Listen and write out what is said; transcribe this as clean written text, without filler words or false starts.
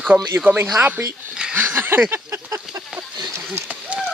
You coming happy.